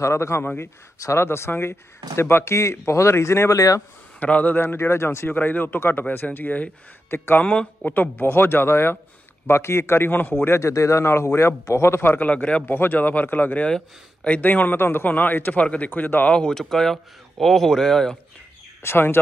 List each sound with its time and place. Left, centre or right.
0.0 s a man's voice: left
3.5 s speech: left
4.2 s speech: left
4.6 s a man's voice: left
12.1 s speech: left
16.3 s speech: centre
18.8 s speech: left